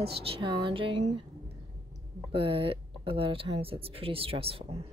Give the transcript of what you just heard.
It's challenging, but a lot of times it's pretty stressful.